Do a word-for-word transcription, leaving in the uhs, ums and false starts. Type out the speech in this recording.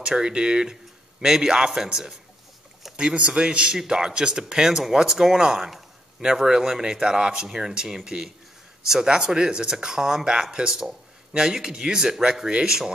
Military dude, maybe offensive. Even civilian sheepdog, just depends on what's going on. Never eliminate that option here in T M P. So that's what it is. It's a combat pistol. Now you could use it recreationally.